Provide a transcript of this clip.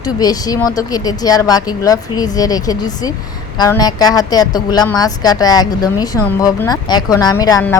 একটু বেশি মতো কেটেছি আর বাকিগুলো ফ্রিজে রেখে দিছি, কারণ একা হাতে এতগুলা মাছ কাটা একদমই সম্ভব না। এখন আমি রান্না।